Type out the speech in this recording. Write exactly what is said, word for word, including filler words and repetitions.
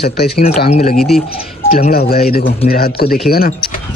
सकता, इसकी ना टांग में लगी थी, लंगड़ा हो गया। ये देखो मेरे हाथ को देखेगा ना।